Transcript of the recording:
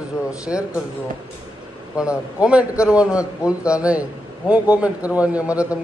Share કરજો, પણ comment કરવાનું એક ભૂલતા નહીં. હું કોમેન્ટ કરવાની અમારે તમને.